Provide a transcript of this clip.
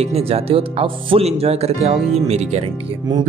देखने जाते हो तो आप फुल एंजॉय करके आओगे, ये मेरी गारंटी है। मूवी।